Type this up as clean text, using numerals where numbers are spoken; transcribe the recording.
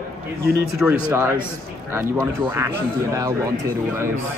You need to draw your stars, and you want to draw Ash and Diabell, Wanted, all those.